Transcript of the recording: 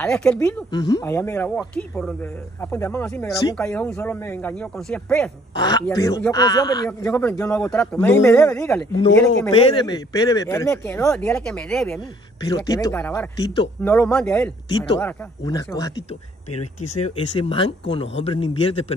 La vez que él vino, allá me grabó aquí, por donde, a Ponte así, me grabó un callejón y solo me engañó con 100 pesos. Ah, y pero yo con ese hombre, yo no hago trato. No, me debe, dígale. No, dígale que me espéreme, espéreme. Él me quedó, dígale que me debe a mí. Pero Tito, venga a grabar. Tito. No lo mande a él. Tito, a grabar acá. Una cosa, Tito, pero es que ese man con los hombres no invierte, pero